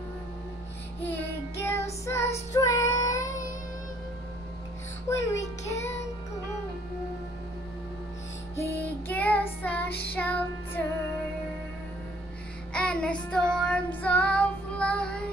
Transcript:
He gives us strength when we can't go on. He gives us shelter and the storms of life.